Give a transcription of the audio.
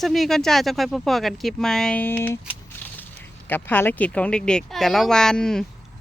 ส่ำนี้ก่อนจ้าจะค่อยพบกันคลิปใหม่ กับภารกิจของเด็กๆ แต่ละวัน